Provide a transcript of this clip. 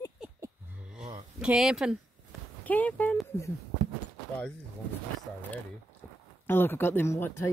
What? Camping. Camping. Well, this is as long as you stay out here. Oh, look, I've got them white